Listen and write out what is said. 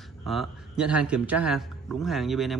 Đó. Nhận hàng kiểm tra hàng, đúng hàng như bên em.